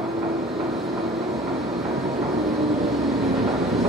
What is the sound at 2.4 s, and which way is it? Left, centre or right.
Train, centre.